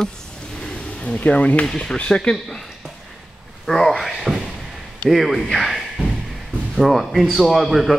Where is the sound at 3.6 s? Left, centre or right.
Centre.